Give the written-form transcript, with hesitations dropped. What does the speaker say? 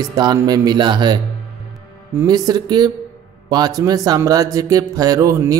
स्थान में मिला है। मिस्र के पांचवें साम्राज्य के फैरोह